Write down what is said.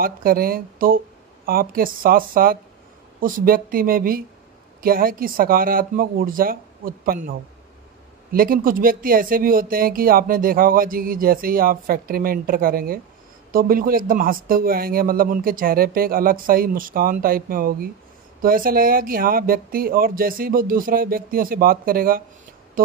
बात करें तो आपके साथ साथ उस व्यक्ति में भी क्या है कि सकारात्मक ऊर्जा उत्पन्न हो। लेकिन कुछ व्यक्ति ऐसे भी होते हैं कि आपने देखा होगा जी कि जैसे ही आप फैक्ट्री में एंटर करेंगे तो बिल्कुल एकदम हंसते हुए आएंगे, मतलब उनके चेहरे पे एक अलग सा ही मुस्कान टाइप में होगी, तो ऐसा लगेगा कि हाँ व्यक्ति, और जैसे ही वो दूसरा व्यक्तियों से बात करेगा। तो।